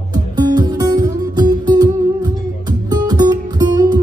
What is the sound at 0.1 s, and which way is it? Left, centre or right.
Music, centre.